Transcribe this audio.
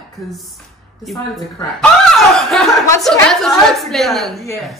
Because decided to crack. Oh! So that's what you're explaining. Yes.